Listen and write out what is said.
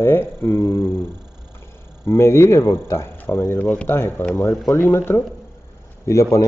Es medir el voltaje. Para medir el voltaje cogemos el polímetro y lo ponemos.